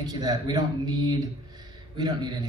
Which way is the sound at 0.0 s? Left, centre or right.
Centre.